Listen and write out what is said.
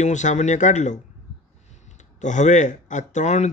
હું સામાન્ય કાઢી લઉં તો હવે આ ત્રણ.